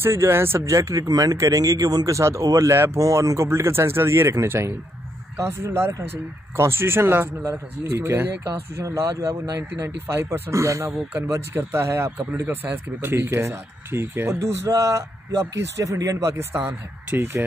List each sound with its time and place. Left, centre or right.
0.0 s speech: right
8.7 s speech: right
16.5 s speech: right